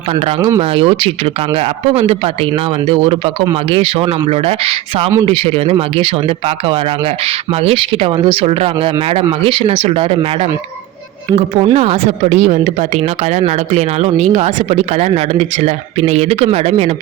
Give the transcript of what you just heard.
பண்ணுறாங்க, யோசிச்சுட்டு இருக்காங்க. அப்போ வந்து பார்த்தீங்கன்னா வந்து ஒரு பக்கம் மகேஷும் நம்மளோட சாமுண்டீஸ்வரி வந்து மகேஷை வந்து பார்க்க வராங்க. மகேஷ் கிட்ட வந்து சொல்கிறாங்க, மேடம், மகேஷ் என்ன சொல்கிறாரு, மேடம் உங்கள் பொண்ணு ஆசைப்படி வந்து பார்த்தீங்கன்னா கல்யாணம் நடக்கலைனாலும் நீங்கள் ஆசைப்படி கல்யாணம் நடந்துச்சுல, பின்ன எதுக்கு மேடம் என்னை